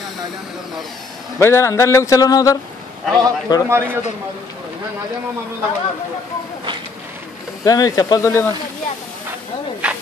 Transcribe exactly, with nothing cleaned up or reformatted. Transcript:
भाई जरा अंदर ले चलो ना उधर। थोड़ा मारेंगे उधर, मारेंगे यहाँ नालिया में मारने लगा। क्या मेरी चप्पल तो ले।